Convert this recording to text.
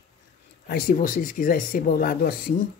Aí se vocês quiserem cebolado assim,